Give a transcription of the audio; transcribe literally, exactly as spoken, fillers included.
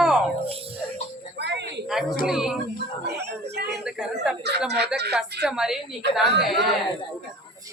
Actually இந்த current ஆபீஸ்ல மொத கஸ்டமரே நீங்க தாங்க.